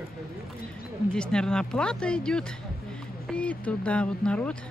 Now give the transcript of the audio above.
Здесь, наверное, оплата идет. И туда вот народ.